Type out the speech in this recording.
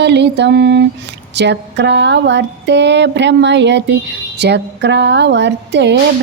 చక్రావర్తే భ్రమయతి చక్రావర్తే.